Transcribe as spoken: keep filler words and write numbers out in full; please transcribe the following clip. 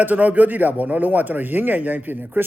ကျွန်တော်ပြောကြည့်တာပေါ့နော်လုံးဝကျွန်တော်ရင်းငန်ရိုင်းဖြစ်နေ။